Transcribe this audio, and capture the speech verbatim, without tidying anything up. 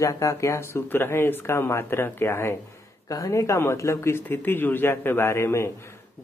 का क्या सूत्र है, इसका मात्रा क्या है। कहने का मतलब कि स्थितिज ऊर्जा के बारे में।